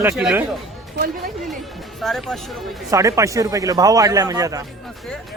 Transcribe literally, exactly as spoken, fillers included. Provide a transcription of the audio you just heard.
Kilo आहे. कोलबी कशी दिली? साडेपाचशे रुपये. साडेपाचशे रुपये किलो. भाव वाढलाय म्हणजे आता. नसते.